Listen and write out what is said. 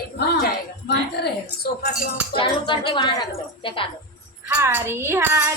बन जाएगा। बनते रहेगा। सोफा के वहाँ। चालू करके वहाँ रख दो, फेंका दो। हरी हरी।